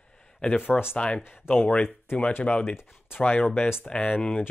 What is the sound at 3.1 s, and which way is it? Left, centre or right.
Speech, left.